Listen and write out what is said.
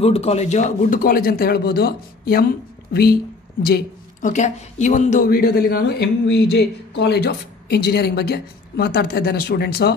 Good college ಅಂತ ಹೇಳ್ಬೋದು MVJ. Okay, ಈ ಒಂದು ವಿಡಿಯೋದಲ್ಲಿ ನಾನು MVJ college of engineering ಬಗ್ಗೆ ಮಾತಾಡ್ತಾ ಇದ್ದೇನೆ ಸ್ಟೂಡೆಂಟ್ಸು.